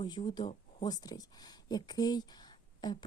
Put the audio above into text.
Обоюдогострий, який